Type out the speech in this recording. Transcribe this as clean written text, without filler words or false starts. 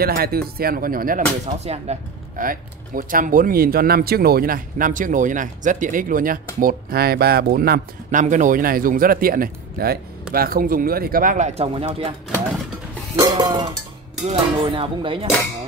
Nhất là 24 cm và con nhỏ nhất là 16 cm đây. Đấy, 140.000 cho 5 chiếc nồi như này, 5 chiếc nồi như này, rất tiện ích luôn nhá. 1 2 3 4 5, 5 cái nồi như này dùng rất là tiện này. Đấy, và không dùng nữa thì các bác lại chồng vào nhau cho em. Đấy. Cứ là nồi nào vung đấy nhá. Đấy.